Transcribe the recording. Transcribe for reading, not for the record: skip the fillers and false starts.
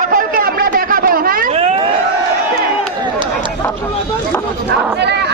সকলকে আমরা দেখাবো। হ্যাঁ। আপনারা।